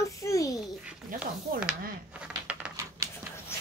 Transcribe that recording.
你要转过来。